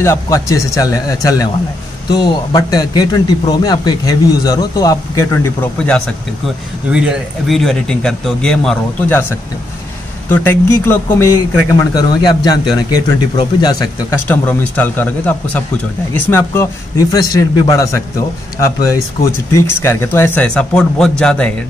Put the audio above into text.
आपको अच्छे से चलने वाला है। तो but K20 Pro में आपको एक हैवी यूज़र हो तो आप K20 Pro पे जा सकते हो, वीडियो एडिटिंग करते हो, गेमर हो तो जा सकते हो। तो टेक गीक लोग को मैं एक रिकमेंड करूंगा कि आप जानते हो ना K20 Pro पे जा सकते हो, custom ROM install करोगे तो आपको सब कुछ हो जाएगा। इसमें आपको रिफ्रेश रेट भी बढ़ा सकते हो आप इसको कुछ ट्रिक्स करके। तो ऐसा है, सपोर्ट बहुत ज़्यादा है।